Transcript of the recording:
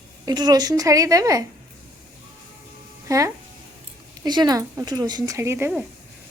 একটু রসুন ছাড়িয়ে দেবে? হ্যাঁ এসো না, একটু রসুন ছাড়িয়ে দেবে?